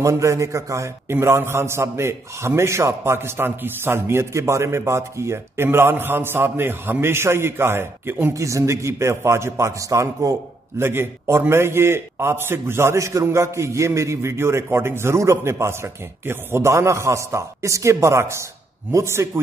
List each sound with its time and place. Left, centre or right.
0.0 s a man's voice: right
10.8 s a man's voice: right